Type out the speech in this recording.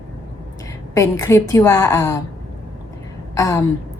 เป็นคลิปที่ว่า